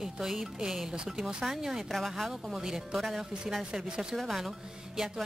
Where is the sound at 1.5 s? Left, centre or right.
Centre.